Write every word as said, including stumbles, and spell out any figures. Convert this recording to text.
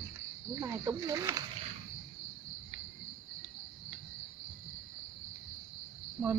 Bữa nay túng lắm.